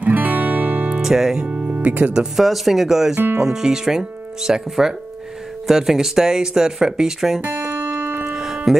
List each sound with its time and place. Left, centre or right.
0.0 s music: right
1.0 s speech: centre; by 2.1 s right
2.3 s speech: centre
7.4 s music: right
8.7 s speech: centre